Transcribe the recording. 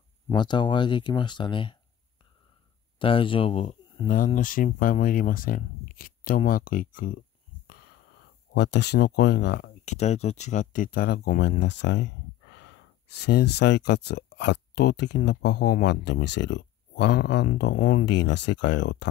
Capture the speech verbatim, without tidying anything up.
またお会いできましたね。大丈夫。何の心配もいりません。きっとうまくいく。私の声が期待と違っていたらごめんなさい。繊細かつ圧倒的なパフォーマンスで見せる one and only な世界を。